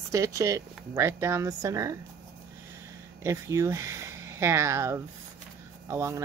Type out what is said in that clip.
Stitch it right down the center. If you have a long